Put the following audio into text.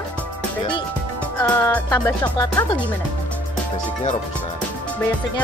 Berarti tambah coklat atau gimana? Basicnya robusta. Basicnya.